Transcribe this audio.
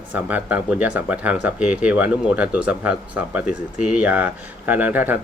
sambhataṃ puññasampadaṃ sabbe devānumodantu sabbasampattisiddhiyā. Dānaṃ dadantu